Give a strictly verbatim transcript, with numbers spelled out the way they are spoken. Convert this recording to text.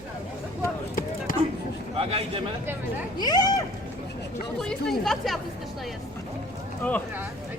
Uwaga, idziemy. Nie! To jest stylizacja artystyczna jest.